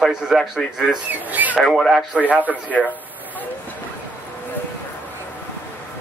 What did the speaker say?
Places actually exist and what actually happens here.